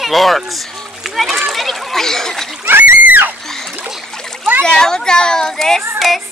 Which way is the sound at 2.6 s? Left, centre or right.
Right.